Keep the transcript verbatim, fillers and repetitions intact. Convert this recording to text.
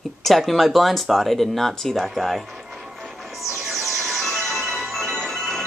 He attacked me in my blind spot. I did not see that guy.